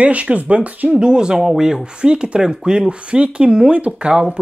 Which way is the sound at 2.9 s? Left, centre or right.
Right.